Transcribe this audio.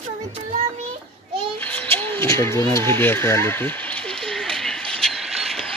এটা জুমের video quality.